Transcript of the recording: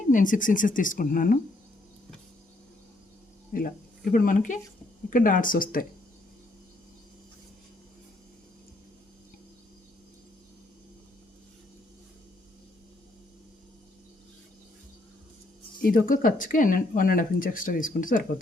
నేను 6 ఇంచెస్ తీసుకుంటున్నాను. ఇలా ఇప్పుడు మనకి ఇక్కడ డాట్స్ వస్తాయి. ఇది ఒక ఖర్చుకి 1.5 ఇంచ్ ఎక్స్ట్రా తీసుకుంటే సరిపోతుంది.